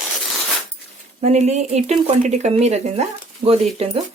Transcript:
ನಾನಿಲ್ಲಿ ಹಿಟ್ಟಿನ ಕ್ವಾಂಟಿಟಿ ಕಮ್ಮಿ ಇರೋದ್ರಿಂದ ಗೋಧಿ ಹಿಟ್ಟಂದು.